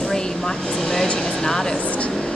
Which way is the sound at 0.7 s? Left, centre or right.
Centre.